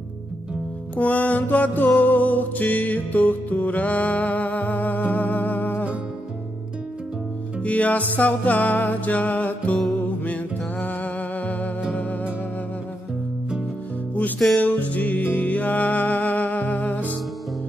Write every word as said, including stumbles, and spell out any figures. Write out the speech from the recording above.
Quando a dor te torturar e a saudade atormentar os teus dias.